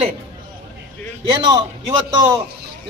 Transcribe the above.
ಏನು ಇವತ್ತು.